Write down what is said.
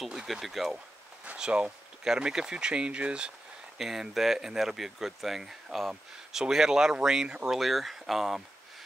Absolutely good to go. So got to make a few changes, and that'll be a good thing. So we had a lot of rain earlier.